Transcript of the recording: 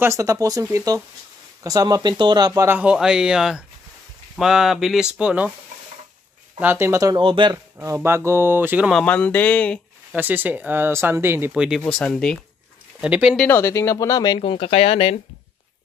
Bukas tatapusin po ito kasama pintura para ho ay mabilis po, no, natin ma-turn over bago siguro mga Monday kasi Sunday hindi pwede po Sunday. Depende, no, titingnan po namin kung kakayanin.